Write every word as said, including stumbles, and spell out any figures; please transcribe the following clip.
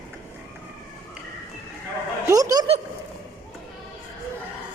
Dur dur dur.